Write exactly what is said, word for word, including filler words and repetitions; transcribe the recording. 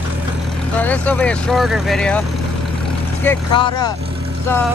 So this will be a shorter video. Let's get caught up. So.